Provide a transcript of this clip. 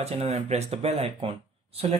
Channel and press the bell icon. So